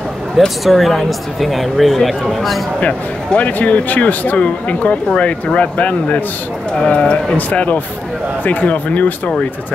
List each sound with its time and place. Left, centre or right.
0.7 s speech: centre
2.8 s speech: left
7.3 s speech: left